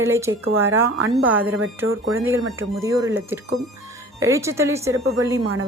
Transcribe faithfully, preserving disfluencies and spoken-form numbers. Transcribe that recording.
சேகுவாரா அன்பு ஆதரவற்றோர் குழந்தைகள் மற்றும் முதியோர் இல்லத்திற்கும் எழுச்சித்தளிர் சிறப்பு பள்ளி மாணவர்.